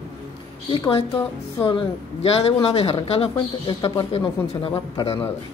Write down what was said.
Y con esto, ya de una vez arrancar la fuente, esta parte no funcionaba para nada.